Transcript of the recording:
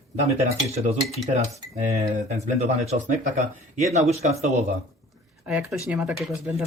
Damy teraz jeszcze do zupki teraz ten zblendowany czosnek, taka jedna łyżka stołowa. A jak ktoś nie ma takiego zblendowanego?